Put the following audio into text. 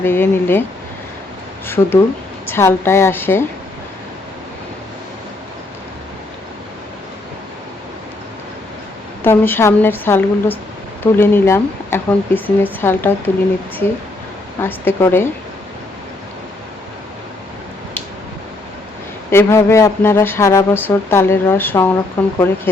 ছাড়িয়ে নিলে শুধু ছালটাই আসে। তো আমি সামনের ছালগুলো তুলে নিলাম, এখন পিছনের ছালটাও তুলে নিচ্ছি আস্তে করে। এভাবে আপনারা সারা বছর তালের রস সংরক্ষণ করে খেতে।